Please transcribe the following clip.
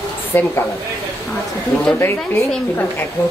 Same colour. আচ্ছা, দুইটা design same colour. একটা।